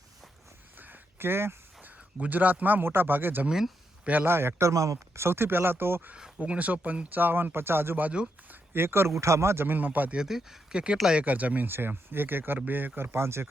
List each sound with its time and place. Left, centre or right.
0.8 s a sound: right
1.8 s a man's voice: right
4.3 s a man's voice: right
4.7 s speech: right
5.2 s a man's voice: right
6.4 s a man's voice: right
10.2 s speech: centre; by 11.7 s right
11.7 s a man's voice: right
13.0 s speech: right